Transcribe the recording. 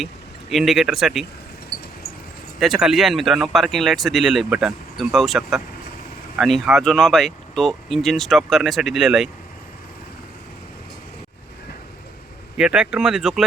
इंडिकेटरसाठी. त्याच्या खाली जे आहे ना मित्रांनो, पार्किंग लाईटचं दिलेलं आहे बटन, तुम्ही पाहू शकता. आणि हा जो नॉब आहे तो इंजिन स्टॉप करण्यासाठी दिलेला आहे. या ट्रॅक्टरमध्ये जो क्लच